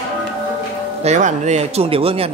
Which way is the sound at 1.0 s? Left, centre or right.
Right.